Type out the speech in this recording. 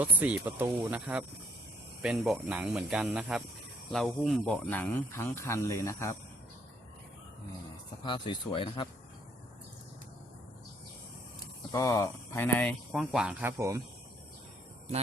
รถ4ประตูนะครับ เป็นเบาะหนังเหมือนกันนะครับ เราหุ้มเบาะหนังทั้งคันเลยนะครับ สภาพสวยๆนะครับ แล้วก็ภายในกว้างขวางครับผม